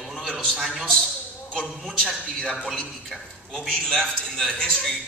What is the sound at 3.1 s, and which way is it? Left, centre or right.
A man's voice, centre.